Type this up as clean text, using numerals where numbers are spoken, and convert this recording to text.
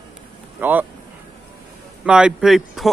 Maybe put.